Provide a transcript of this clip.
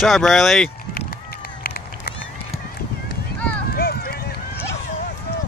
Sorry, Briley.